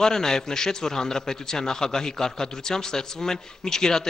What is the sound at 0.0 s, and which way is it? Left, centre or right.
A man's voice, centre.